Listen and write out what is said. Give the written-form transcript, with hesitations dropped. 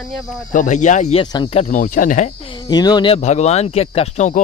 तो भैया ये संकट मोचन है, इन्होंने भगवान के कष्टों को।